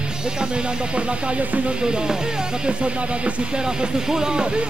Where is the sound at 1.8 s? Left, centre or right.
Right.